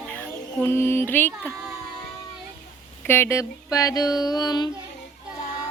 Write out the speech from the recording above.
குன்றி கெடுப்பதும்.